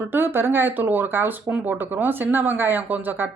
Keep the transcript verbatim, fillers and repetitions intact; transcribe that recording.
விட்டுட்டு பெருங்காயத்தூள் ஒரு கால் ஸ்பூன் போட்டுக்கிறோம். சின்ன வெங்காயம் கொஞ்சம் கட்.